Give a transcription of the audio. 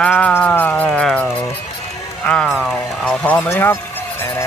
อ้าว อ้าวเอาทองตัวนี้ครับ